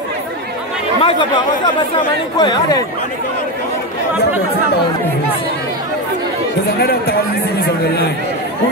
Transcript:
Mike Papa, ɔsɛ ɔbɛsa ama ne nkɔ yɛ adɛ. There's another 1,000 cedis on the line.